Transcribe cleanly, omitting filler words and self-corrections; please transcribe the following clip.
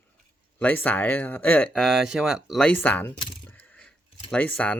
ไร้สายนะครับเออเชื่อว่าไร้สาร ไร้สาร